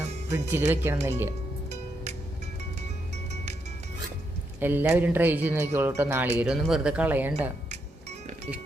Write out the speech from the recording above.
ഫ്രിഡ്ജിൽ വെക്കണമെന്നില്ല. എല്ലാവരും ട്രൈ ചെയ്ത് നോക്കിക്കോളൂ കേട്ടോ. നാളികേരമൊന്നും വെറുതെ കളയണ്ട.